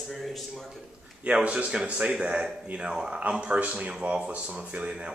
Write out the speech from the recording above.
Very interesting market. Yeah, I was just going to say that, you know, I'm personally involved with some affiliate networks.